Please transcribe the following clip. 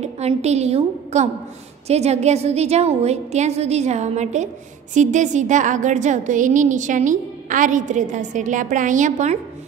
Until you come. જે જગ્યા સુધી જવું હોય ત્યાં સુધી જવા માટે સીધે સીધા આગળ જાઓ, તો એની નિશાની આ રીતે થશે. એટલે આપણે અહીંયા પણ.